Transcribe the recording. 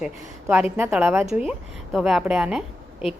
તો આ રીતના તળાવવા જોઈએ. તો હવે આપણે આને એક